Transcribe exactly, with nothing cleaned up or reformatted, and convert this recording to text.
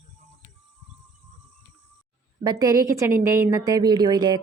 ബത്തേരി കിച്ചണിന്റെ ഇന്നത്തെ വീഡിയോയിലേക്ക്.